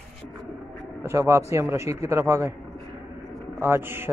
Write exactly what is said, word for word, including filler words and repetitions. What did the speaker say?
अच्छा, वापसी हम रशीद की तरफ आ गए। आज।